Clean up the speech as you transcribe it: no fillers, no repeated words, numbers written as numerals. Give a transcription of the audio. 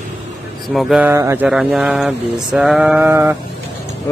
Semoga acaranya bisa.